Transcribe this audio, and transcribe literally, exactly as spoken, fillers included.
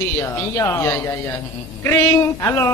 Ya. Iya. Iya iya iya. Kring, halo.